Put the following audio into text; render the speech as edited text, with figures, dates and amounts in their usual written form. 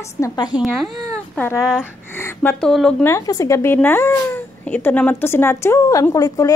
Napahinga para matulog na kasi gabi na. Ito naman to si Nacho, ang kulit-kulit.